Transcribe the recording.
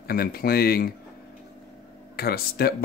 And then playing kind of step